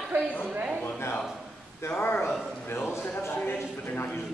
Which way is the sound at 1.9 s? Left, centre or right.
Left.